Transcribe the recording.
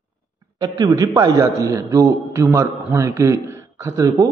Activity पाई जाती है जो ट्यूमर होने के खतरे को।